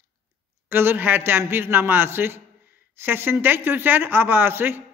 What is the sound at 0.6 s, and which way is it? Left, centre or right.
Speech, right.